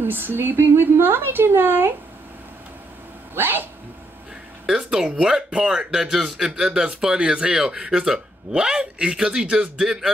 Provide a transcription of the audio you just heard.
Who's sleeping with mommy tonight? What? It's the what part that's funny as hell. It's the what? Because he just didn't.